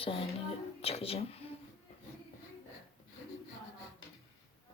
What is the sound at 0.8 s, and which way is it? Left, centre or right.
Speech, left.